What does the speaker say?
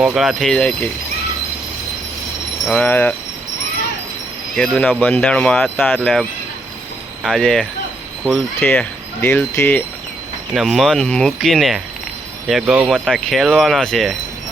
મોકળા થઈ જાય કે હવે કેદુના બંધણમાં હતા, એટલે આજે ખુલથી દિલથી અને મન મૂકીને એ ગૌ માતા ખેલવાના છે.